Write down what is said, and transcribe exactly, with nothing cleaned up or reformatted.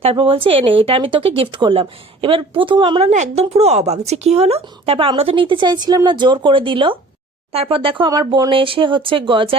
তারপর বলছে, এনে এটা আমি তোকে গিফট করলাম। এবার প্রথম আমরা না একদম পুরো অবাক যে কি হলো। তারপর আমরা তো নিতে চাইছিলাম না, জোর করে দিল। তারপর দেখো আমার বোন এসে হচ্ছে গজা।